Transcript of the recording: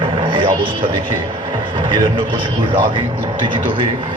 এই অবস্থা দেখে হিরণ্যকশিপু রাগে উত্তেজিত হয়ে।